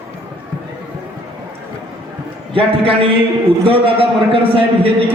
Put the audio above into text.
या ठिकाणी उद्धवदादा मरकर साहेब हे देखील.